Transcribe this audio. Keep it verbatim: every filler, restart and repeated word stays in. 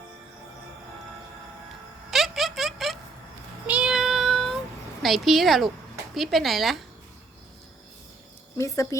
เอ๊ะเอ๊ะเอ๊ะเอ๊ะเมียวไหนพี่ล่ะลูก พี่ไปไหนละ มิสเตอร์พี